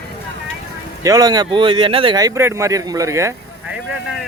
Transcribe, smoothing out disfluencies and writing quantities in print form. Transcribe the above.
எவ்வளோங்க பூ? இது என்னது, ஹைப்ரிட் மாதிரி இருக்கும் போல இருக்கு.